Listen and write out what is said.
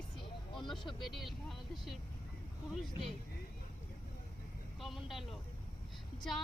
অন্য সব বেরিয়ে বাংলাদেশের পুরুষদের কমন ডায়লগ। যা।